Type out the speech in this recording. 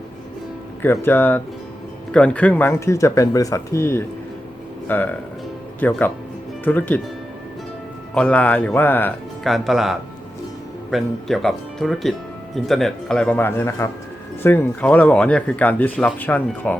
เกือบจะ เกินครึ่งมั้งที่จะเป็นบริษัทที่ เกี่ยวกับธุรกิจ ออนไลน์หรือว่าการตลาด เป็นเกี่ยวกับธุรกิจอินเทอร์เน็ตอะไรประมาณนี้นะครับ ซึ่งเขาก็เลยบอกว่าเนี่ยคือการ disruption ของ